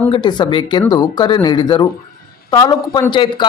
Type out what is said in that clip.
ಸಂಘಟಿಸಬೇಕೆಂದು ಕರೆ ನೀಡಿದರು. ತಾಲೂಕು ಪಂಚಾಯತ್.